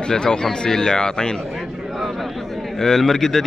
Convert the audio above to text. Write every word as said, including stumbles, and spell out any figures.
ثلاثة وخمسين اللي عاطين. المرقده.